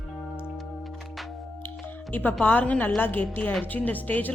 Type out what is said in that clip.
இப்போ பாருங்கள், நல்லா கெட்டி ஆயிடுச்சு. இந்த ஸ்டேஜில்.